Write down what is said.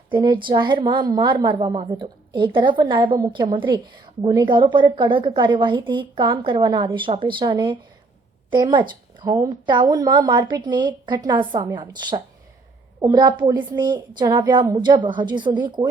તેને જાહેરમાં માર મારવામાં આવ્યો હતો. એક તરફ નાયબ મુખ્યમંત્રી ગુનેગારો પર કડક કાર્યવાહીથી કામ કરવાના આદેશ આપે છે અને તેમજ હોમ ટાઉનમાં મારપીટની ઘટના સામે આવી છે. ઉમરા પોલીસની જણાવ્યા મુજબ હજી સુધી કોઈ